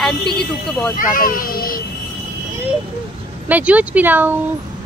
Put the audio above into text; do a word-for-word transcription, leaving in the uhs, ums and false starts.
MP की धूप तो बहुत ज़्यादा होती है। मैं जूस पिलाऊं।